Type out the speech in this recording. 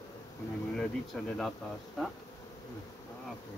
Punem în lădiță de data asta.